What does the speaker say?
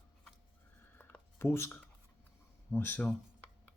Пуск. Ось.